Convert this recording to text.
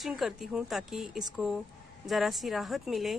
करती हूँ ताकि इसको ज़रा सी राहत मिले।